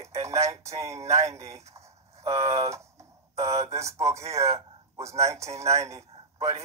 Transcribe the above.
In 1990, this book here was 1990, but